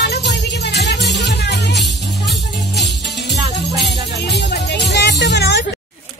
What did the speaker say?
कोई भी नहीं बना रहा, कोई बना रही है। स्नैप पे बनाओ।